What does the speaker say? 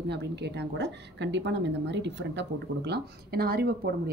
அப்படின்னு கேட்டால் கூட கண்டிப்பாக நம்ம இந்த மாதிரி டிஃப்ரெண்ட்டாக போட்டு கொடுக்கலாம். ஏன்னா ஆரி ஒர்க் போட முடியாது.